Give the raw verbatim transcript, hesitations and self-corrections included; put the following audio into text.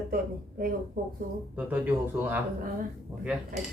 ตัวนี่ไปหกหกสูง ตัวตัวอยู่หกสูงเอา เออเอามา โอเค ไป